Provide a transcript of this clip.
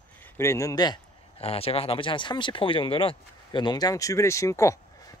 그래 있는데, 제가 나머지 한 30포기 정도는 농장 주변에 심고,